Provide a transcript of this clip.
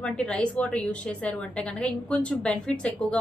Rice water use చేశారు అంటే కనుక ఇంకొంచెం బెనిఫిట్స్ ఎక్కువగా.